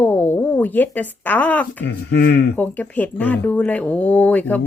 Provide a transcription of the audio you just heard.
Jättestark. คงจะเผ็ดน่าดูเลย โอ้ยเขา